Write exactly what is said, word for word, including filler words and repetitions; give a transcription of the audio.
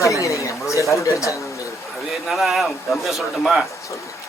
உங்களுடைய கருத்து என்ன? அது என்னன்னா, உண்மையாக சொல்லட்டுமா?